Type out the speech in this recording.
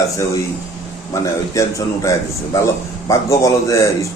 আছে, ওই মানে ওই টেনশন উঠায় দিছে। ভালো ভাগ্য বলো যে।